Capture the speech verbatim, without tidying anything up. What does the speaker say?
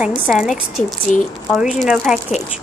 醒 San X 貼紙 Original Package。